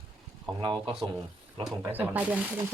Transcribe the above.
ของเราก็ส่งเราส่งไปตั้งแต่วัน ส่งปลายเดือน